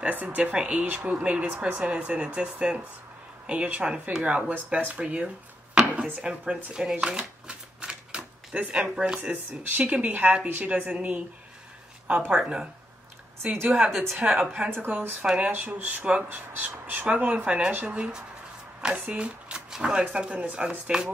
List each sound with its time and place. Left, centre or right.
0.1 s speech: right
6.2 s shuffling cards: centre
8.5 s speech: right
12.4 s a woman's voice: centre
13.4 s speech: right
13.7 s a woman's voice: centre
14.9 s speech: right
15.2 s a woman's voice: centre
15.5 s speech: right
16.3 s a woman's voice: right; by 21.1 s centre